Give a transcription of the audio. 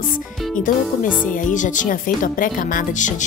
Então eu comecei aí, já tinha feito a pré-camada de chantilly.